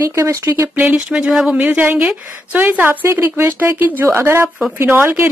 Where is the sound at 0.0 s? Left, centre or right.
Right.